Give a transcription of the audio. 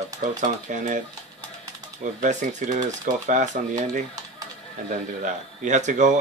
Proton Cannon. The best thing to do is go fast on the ending and then do that. You have to go